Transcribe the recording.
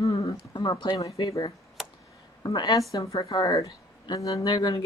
I'm going to play my favor. I'm going to ask them for a card, and then they're going to